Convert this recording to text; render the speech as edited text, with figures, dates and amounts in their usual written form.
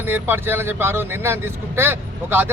ఏర్పాటు చేయాలని చెప్పి ఆ రోజు నిర్ణయం తీసుకుంటే ఒక.